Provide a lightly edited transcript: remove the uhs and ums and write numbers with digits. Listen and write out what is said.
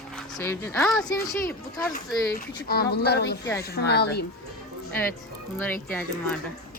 Sevdin. Aa, senin şey bu tarz küçük Aa, bunlar notlara da olur. Şunu ihtiyacım vardı. alayım. Evet, bunlara ihtiyacım vardı.